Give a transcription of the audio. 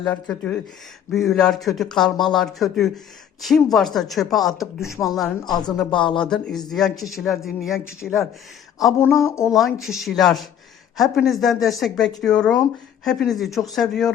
Kötü büyüler, kötü karmalar, kötü kim varsa çöpe attık, düşmanların ağzını bağladın. İzleyen kişiler, dinleyen kişiler, abone olan kişiler. Hepinizden destek bekliyorum. Hepinizi çok seviyorum.